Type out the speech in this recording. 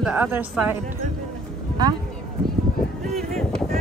The other side. Huh?